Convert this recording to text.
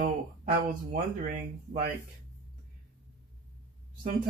I was wondering, like, sometimes.